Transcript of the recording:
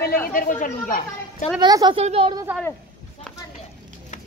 मिलेगी तेरे को चलूंगा। चलो पहले 100 रुपये और दो सारे।